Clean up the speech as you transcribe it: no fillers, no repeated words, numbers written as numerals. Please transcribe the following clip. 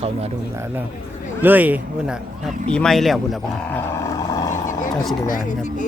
เขาหน่อยดูแล้วเลยพุ่นน่ะครับปีใหม่แล้วพุ่นล่ะพุ่นน่ะครับ จังสิได้ว่านะครับ